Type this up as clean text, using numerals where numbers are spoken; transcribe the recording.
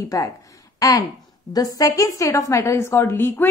Bag. And the second state of matter is called liquid.